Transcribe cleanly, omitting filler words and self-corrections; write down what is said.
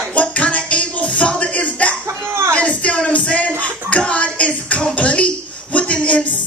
What kind of able father is that? Come on. You understand what I'm saying? God is complete within himself.